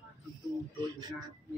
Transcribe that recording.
Tâm tu đôi nga.